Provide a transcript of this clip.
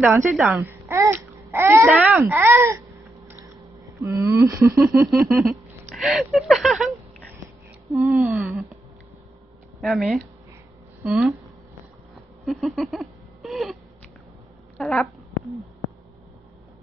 Down, sit down. Sit down. Sit down. Yummy. Sarap.